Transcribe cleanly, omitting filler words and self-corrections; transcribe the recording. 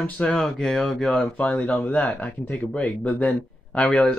I'm just like, okay, oh god, I'm finally done with that. I can take a break. But then I realized,